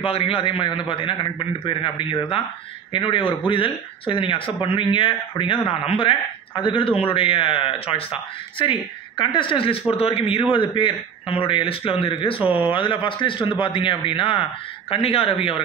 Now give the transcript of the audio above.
பார்க்குறீங்களோ அதே மாதிரி வந்து பார்த்தீங்கன்னா கனெக்ட் பண்ணிட்டு போயிருங்க அப்படிங்கிறது தான் என்னுடைய ஒரு புரிதல். ஸோ இதை நீங்கள் அக்செப்ட் பண்ணுவீங்க அப்படிங்கிறத நான் நம்புகிறேன். அதுக்கடுத்து உங்களுடைய சாய்ஸ் தான். சரி, கண்டஸ்டன்ஸ் லிஸ்ட் பொறுத்த வரைக்கும் 20 பேர் நம்மளுடைய லிஸ்ட்டில் வந்து இருக்குது. ஸோ அதில் ஃபஸ்ட் லிஸ்ட் வந்து பார்த்தீங்க அப்படின்னா கன்னிகா ரவி அவர்கள்.